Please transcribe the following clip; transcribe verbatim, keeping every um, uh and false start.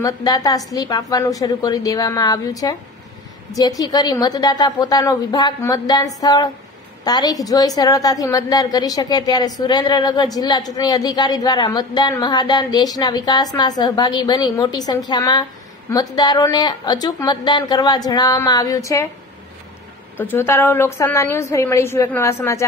મતદાતા સ્લીપ આપવાનું શરૂ કરી દેવામાં આવ્યું છે, જેથી કરી મતદાતા પોતાનો વિભાગ, મતદાન સ્થળ, તારીખ જોઈ સરળતાથી મતદાન કરી શકે. ત્યારે સુરેન્દ્રનગર જિલ્લા ચૂંટણી અધિકારી દ્વારા મતદાન મહાદાન, દેશના વિકાસમાં સહભાગી બની મોટી સંખ્યામાં મતદારોને અચૂક મતદાન કરવા જણાવવામાં આવ્યું છે. તો જોતા રહો લોકસામના ન્યૂઝ. ફરી મળીશું એક નવા સમાચાર.